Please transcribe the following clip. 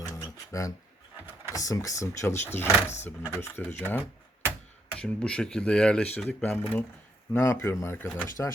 Ben kısım kısım çalıştıracağım, size bunu göstereceğim. Şimdi bu şekilde yerleştirdik. Ben bunu ne yapıyorum arkadaşlar?